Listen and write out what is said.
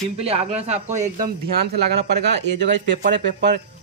Simply अगला से आपको एकदम ध्यान से लगाना पड़ेगा। ये जो गाइस पेपर है, पेपर।